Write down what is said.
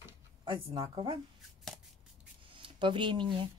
Одинаково по времени.